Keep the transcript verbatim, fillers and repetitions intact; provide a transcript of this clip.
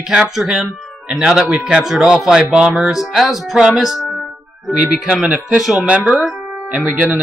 Capture him, and now that we've captured all five bombers, as promised, we become an official member, and we get an